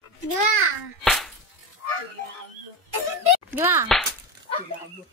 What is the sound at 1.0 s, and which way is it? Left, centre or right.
Music, centre.